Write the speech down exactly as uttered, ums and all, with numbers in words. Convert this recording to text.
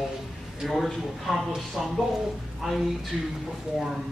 In order to accomplish some goal, I need to perform.